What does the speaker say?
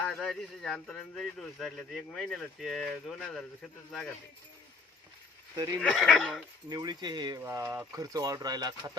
10-10 दिवसाच्या अंतराने जरी डोस धरले तर एक महिन्याला ते 2000चं खतच लागत आहे. तरी मित्रांनो, निवळीचे हे खर्च वाढू राहिला. खता.